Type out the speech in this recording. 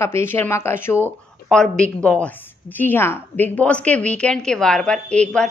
कपिल शर्मा का शो और big boss. जी हाँ, बिग बॉस के वीकेंड के वार पर एक बार।